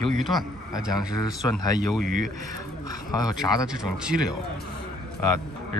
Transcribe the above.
鱿鱼段，来讲是蒜苔鱿鱼，还有炸的这种鸡柳，啊。